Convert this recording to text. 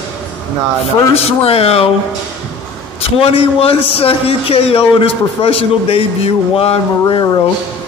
Nah. First round, 21-second KO in his professional debut, Juan Marrero.